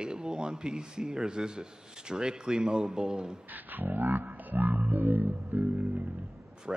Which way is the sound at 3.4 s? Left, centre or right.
Right.